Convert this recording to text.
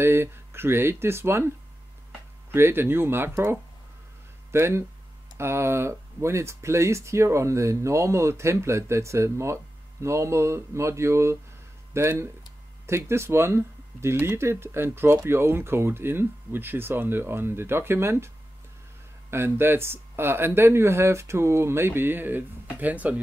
Create this one, create a new macro. Then when it's placed here on the normal template, that's a normal module, then take this one, delete it, and drop your own code in, which is on the document. And then you have to, maybe it depends on